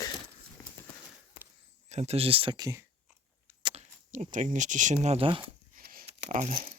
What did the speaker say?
Ten też jest taki, no tak jeszcze się nada, ale.